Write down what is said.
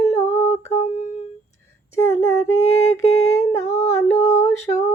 లోకం చెలరేగే నాలో.